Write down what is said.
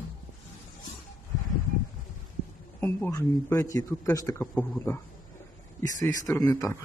О боже мій, Беті, тут теж така погода. І з цієї сторони також.